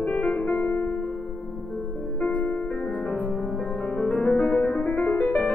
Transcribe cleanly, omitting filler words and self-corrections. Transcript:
(no speech)